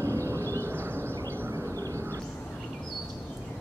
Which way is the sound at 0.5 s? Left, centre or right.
Right.